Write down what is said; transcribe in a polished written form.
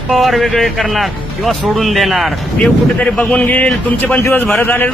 पवार वेगळे करणार किंवा सोडून देणार. देव कुठेतरी बघून घेईल. तुमचे पण दिवस भरत आले.